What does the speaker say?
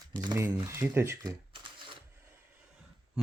Змійні щіточки.